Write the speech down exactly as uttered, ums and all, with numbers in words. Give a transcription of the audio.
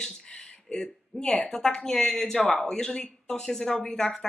Nie, to tak nie działało. Jeżeli to się zrobi tak w